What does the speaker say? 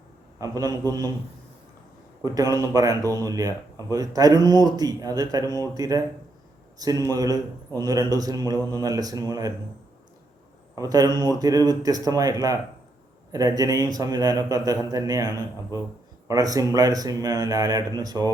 അപ്പോൾ നമുക്കൊന്നും കുറ്റങ്ങളൊന്നും പറയാൻ തോന്നില്ല. അപ്പോൾ തരുൺമൂർത്തി, അത് തരുൺമൂർത്തിയുടെ സിനിമകൾ ഒന്നോ രണ്ടോ സിനിമകൾ വന്ന് നല്ല സിനിമകളായിരുന്നു. അപ്പോൾ തരുൺമൂർത്തിയുടെ ഒരു വ്യത്യസ്തമായിട്ടുള്ള രചനയും സംവിധാനമൊക്കെ അദ്ദേഹം തന്നെയാണ്. അപ്പോൾ വളരെ സിമ്പിളായൊരു സിനിമയാണ്. ലാലേട്ടനും.